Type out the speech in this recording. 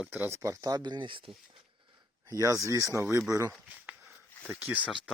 Транспортабельність, то я, звісно, виберу такі сорта.